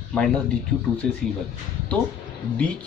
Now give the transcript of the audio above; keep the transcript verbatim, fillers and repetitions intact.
Minus D Q two से सी one. तो D.